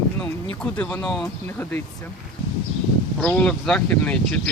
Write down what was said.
Ну, нікуди воно не годиться. Провулок Західний, 4.